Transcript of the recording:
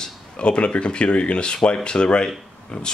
Open up your computer, you're going to swipe to the right.